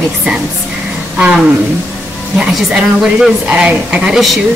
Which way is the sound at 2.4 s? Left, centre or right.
Centre.